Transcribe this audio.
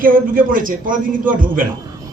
ঢুকে পড়েছে, পরের দিন কিন্তু আর ঢুকবে না।